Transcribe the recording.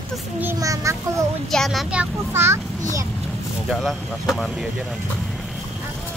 Terus gimana kalau hujan? Nanti aku sakit. Enggak lah, langsung mandi aja nanti.